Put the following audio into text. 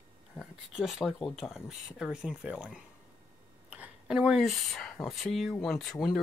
It's just like old times, everything failing. Anyways, I'll see you once Windows